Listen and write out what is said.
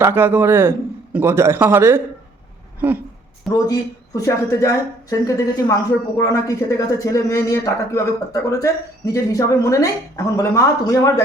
টাকা একেবারে গজায়। আরে রোজই ফুচকা খেতে যায়। সেদিনকে দেখেছি মাংসের পকোড়া নাকি খেতে গেছে ছেলে মেয়ে নিয়ে, টাকা কীভাবে খরচা করেছে নিজের হিসাবে মনে নেই। এখন বলে মা তুমি আমার।